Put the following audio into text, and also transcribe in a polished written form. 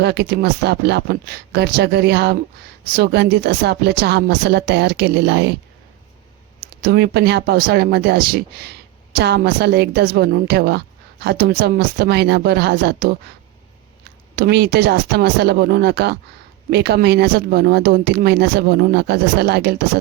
बघा किती मस्त आपला आपण घरच्या घरी हा सुगंधित असा आपला चहा मसाला तयार केलेला आहे. तुम्ही पण ह्या पावसाळ्यामध्ये अशी चहा मसाला एकदाच बनवून ठेवा. हा तुमचा मस्त महिनाभर हा जातो. तुम्ही इथे जास्त मसाला बनवू नका, एका महिन्याचाच बनवा, 2-3 महिन्याचा बनवू नका, जसा लागेल तसा.